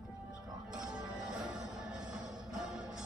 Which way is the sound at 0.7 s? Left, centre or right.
Centre.